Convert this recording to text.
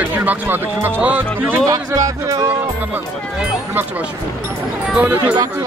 길 막지 마세요. 길 막지 마세요. 길 막지 마세요. 잠깐만. 길 막지 마시고. 길 막지.